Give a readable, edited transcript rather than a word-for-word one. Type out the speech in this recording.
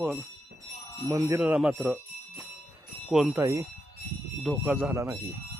पण मंदिराला मात्र कोणताही धोका झाला नाही.